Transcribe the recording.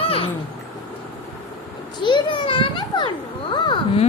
Zero தானே பண்ணோம்.